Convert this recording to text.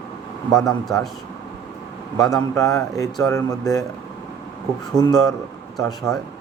বাদাম চাষ। বাদামটা এই চরের মধ্যে খুব সুন্দর চাষ হয়।